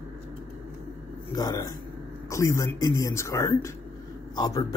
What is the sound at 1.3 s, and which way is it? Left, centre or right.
Speech, centre.